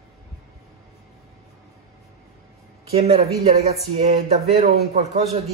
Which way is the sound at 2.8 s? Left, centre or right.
Right.